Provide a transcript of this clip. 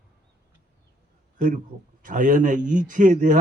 그리고 자연의 이치에 대한.